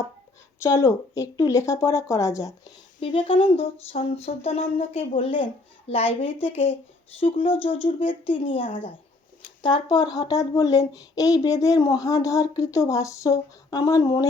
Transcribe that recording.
চলো একটু লেখাপড়া করা যাক। বিবেকানন্দ শ্রদ্ধানন্দকে বললেন, লাইব্রেরি থেকে শুক্ল যজুর্বেদটি নিয়ে যায়। তারপর হঠাৎ বললেন, এই বেদের মহাধরকৃত ভাষ্য আমার মনে।